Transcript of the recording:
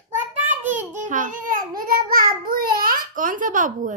बता दीजिए। हाँ। मेरा बाबू है। कौन सा बाबू है?